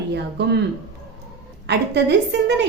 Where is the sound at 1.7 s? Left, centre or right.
Right.